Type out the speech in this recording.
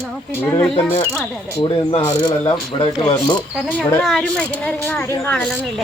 പിന്നെ വീടുകളിൽ തന്നെ കൂടി നിന്ന ആളുകളെല്ലാം ഇവിടേക്ക് വന്നു. കാരണം ഞങ്ങൾ ആരും വൈകുന്നേരങ്ങൾ ആരെയും കാണലൊന്നുമില്ല.